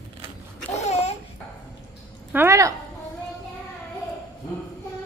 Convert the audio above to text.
มาไหมลูก